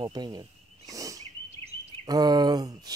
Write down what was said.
Opinion.